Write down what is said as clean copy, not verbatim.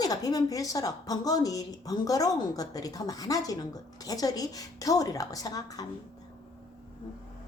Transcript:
비면 빌수록 번거로운 것들이 더 많아지는 계절이 겨울이라고 생각합니다.